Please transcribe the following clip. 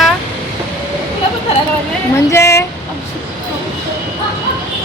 म्हणजे.